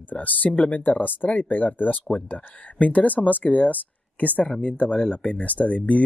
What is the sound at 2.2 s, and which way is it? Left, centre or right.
Speech, left.